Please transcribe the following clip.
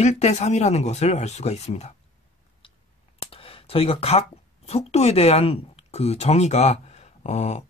1대 3이라는 것을 알 수가 있습니다. 저희가 각 속도에 대한 그 정의가